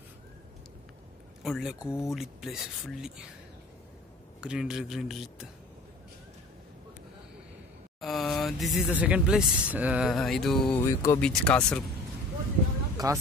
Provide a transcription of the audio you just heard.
ಒಳ್ಳೆ ಕೂಲ್ ಇತ್ತು place, fully greenery greenery ಇತ್ತು. This is the second place. ಇದು ಇಕೋ ಬೀಚ್.